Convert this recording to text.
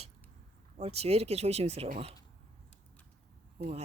옳지. 왜 이렇게 조심스러워? 우와.